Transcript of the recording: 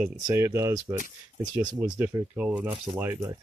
Doesn't say it does, but it just was difficult enough to light that I